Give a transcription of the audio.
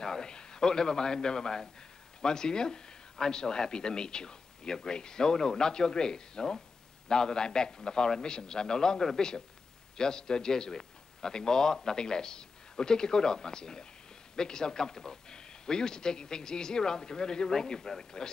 Sorry. Oh, never mind, never mind. Monsignor? I'm so happy to meet you, Your Grace. No, no, not Your Grace. No? Now that I'm back from the foreign missions, I'm no longer a bishop. Just a Jesuit. Nothing more, nothing less. Well, take your coat off, Monsignor. Make yourself comfortable. We're used to taking things easy around the community room. Thank you, Brother Clifford.